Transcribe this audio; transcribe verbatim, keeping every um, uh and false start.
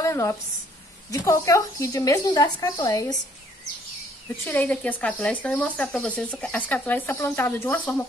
Phalaenopsis, de qualquer orquídea, mesmo das catleias. Eu tirei daqui as catleias, então eu vou mostrar pra vocês, as catleias estão plantadas de uma forma.